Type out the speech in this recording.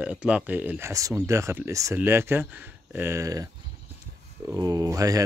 إطلاق الحسون داخل السلاكة. وهي.